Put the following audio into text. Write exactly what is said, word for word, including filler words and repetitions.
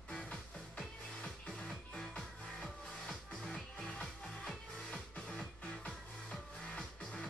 (no speech)